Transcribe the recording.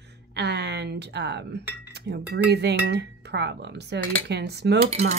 and breathing problems. So you can smoke.